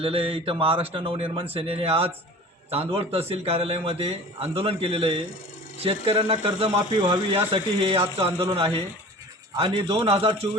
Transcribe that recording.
झालेलं आहे. इथं महाराष्ट्र नवनिर्माण सेनेने आज चांदवड तहसील कार्यालयामध्ये आंदोलन केलेलं आहे. शेतकऱ्यांना कर्जमाफी व्हावी यासाठी हे आजचं आंदोलन आहे आणि 2024.